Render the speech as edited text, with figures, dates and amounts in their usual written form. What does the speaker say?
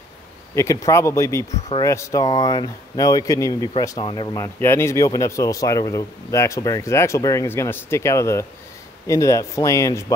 It could probably be pressed on. No, it couldn't even be pressed on. Never mind. Yeah, it needs to be opened up so it'll slide over the axle bearing, because the axle bearing is going to stick out of the into that flange.